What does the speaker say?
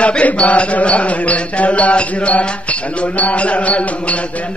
Pi ba tala ngwen tala zira. Ano na la la.